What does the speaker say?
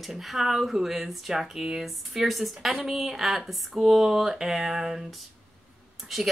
Howe, who is Jackie's fiercest enemy at the school, and she